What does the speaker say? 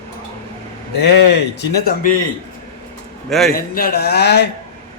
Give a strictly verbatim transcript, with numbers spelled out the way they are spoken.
டேய் சின்ன தம்பி. டேய். என்னடா?